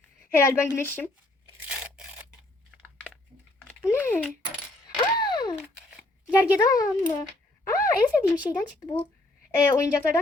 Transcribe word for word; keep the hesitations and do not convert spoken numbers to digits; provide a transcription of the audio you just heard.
Herhalde ben güneşim. Bu ne? Aa! Gergedan mı? Aa, en sevdiğim şeyden çıktı bu. Ee, oyuncaklardan.